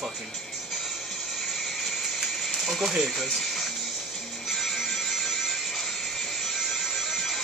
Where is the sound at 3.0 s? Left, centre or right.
Centre.